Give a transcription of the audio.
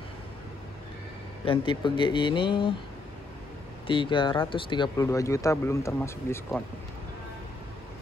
Yang tipe G ini 332 juta belum termasuk diskon.